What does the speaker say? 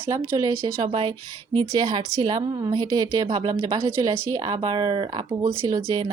চলে এসে সবাই নিচে হাঁটছিলাম, হেঁটে হেঁটে ভাবলাম যে বাসায় চলে আসি। আবার আপু বলছিল যে না।